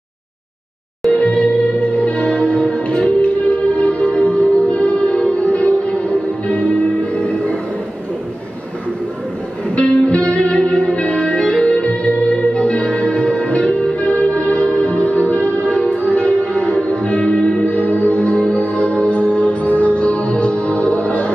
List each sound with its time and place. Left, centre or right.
1.1 s music: left
9.8 s music: left